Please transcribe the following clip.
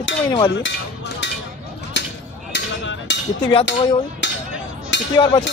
कितने महीने वाली है? कितनी ब्यात हो गई होगी? कितनी बार बची?